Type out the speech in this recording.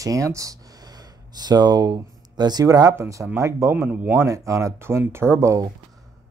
Chance. So let's see what happens. And Mike Bowman won it on a twin turbo.